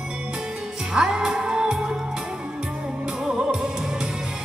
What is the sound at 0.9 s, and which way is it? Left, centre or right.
Music, centre.